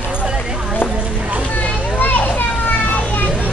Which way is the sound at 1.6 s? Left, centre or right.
Left.